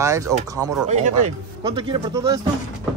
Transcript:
Oh, Commodore. Oye, jefe, ¿cuánto quiere por todo esto?